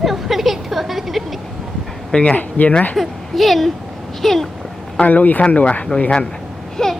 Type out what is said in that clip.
ไม่ได้ตัวเลยดูดิ เป็นไง เย็นไหม เย็นเย็น อ่ะลงอีกขั้นดูอ่ะลงอีกขั้น